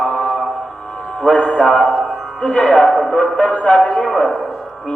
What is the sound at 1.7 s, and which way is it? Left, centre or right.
Music, centre.